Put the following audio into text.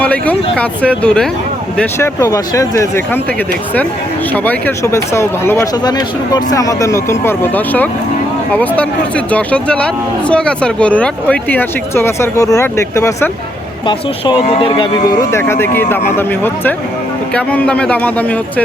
আলাইকুম। কাছে দূরে দেশে প্রবাসে যে যেখান থেকে দেখছেন সবাইকে শুভেচ্ছা ও ভালোবাসা জানিয়ে শুরু করছে আমাদের নতুন পর্ব। দর্শক, অবস্থান করছি যশোর জেলার চৌগাছার গরুরহাট, ঐতিহাসিক চৌগাছার গরুরহাট। দেখতে পাচ্ছেন বাছুর সহ দুধের গাভী গরু দেখা দেখি দামাদামি হচ্ছে। তো কেমন দামে দামাদামি হচ্ছে